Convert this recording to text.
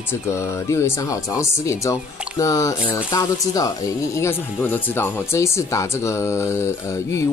这个6月3号早上10点钟。那大家都知道，应该说很多人都知道哈，这一次打这个欲。